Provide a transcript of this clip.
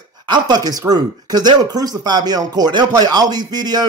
I'm fucking screwed because they will crucify me on court. They'll play all these videos.